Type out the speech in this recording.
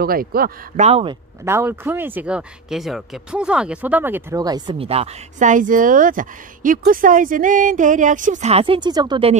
들어가 있고요. 라울 금이 지금 계속 이렇게 풍성하게 소담하게 들어가 있습니다. 사이즈, 자, 입구 사이즈는 대략 14cm 정도 되는.